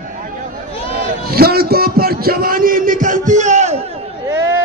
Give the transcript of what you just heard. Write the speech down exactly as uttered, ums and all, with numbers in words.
सड़कों पर जवानी निकलती है।